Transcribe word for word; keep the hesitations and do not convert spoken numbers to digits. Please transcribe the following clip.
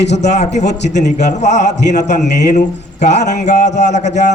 దాటి వచ్చి తిని గర్వాధీనత నేను కానంగా జాలక.